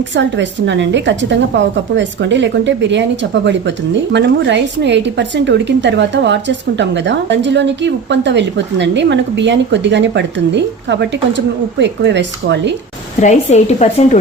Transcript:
Salt వేస్తున్నానండి. ఖచ్చితంగా పావు కప్పు వేసుకోండి, లేకుంటే బిర్యానీ చప్పబడిపోతుంది. మనము రైస్ ను 80% ఉడికిన తర్వాత వాటర్ చేసుకుంటాం కదా, గంజిలోనికి ఉప్పు అంతా వెళ్ళిపోతుందండి. మనకు బిర్యానీ కొద్దిగానే పడుతుంది కాబట్టి కొంచెం ఉప్పు ఎక్కువే వేసుకోవాలి. రైస్ 80%